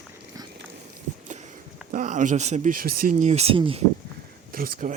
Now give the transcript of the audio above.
Та, вже все більш осінній осінній. Трускавець.